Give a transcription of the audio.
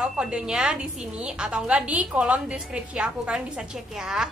Kodenya di sini atau enggak di kolom deskripsi aku, kalian bisa cek ya.